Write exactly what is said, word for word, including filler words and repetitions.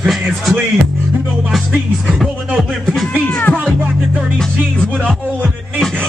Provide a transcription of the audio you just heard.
Vans, please. You know my steez, rolling old M P V, probably rocking dirty jeans with a hole in the knee.